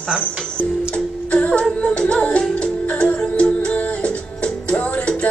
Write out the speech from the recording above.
Out of my mind, out of my mind. Wrote it.